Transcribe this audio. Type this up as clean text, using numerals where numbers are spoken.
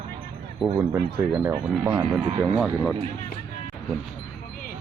ผู้พุ่นเพิ่นซื้อกันแล้ว เพิ่นบ่หันเพิ่นสิเติมงัวขึ้นรถ พุ่น